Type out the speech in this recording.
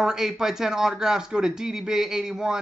Our 8x10 autographs go to DDB 81.